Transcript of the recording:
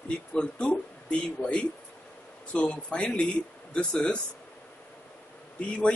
equal to dy. So finally this is dy.